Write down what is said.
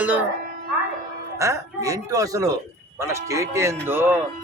ఏంటో అసలు మన స్టేట్ ఏందో.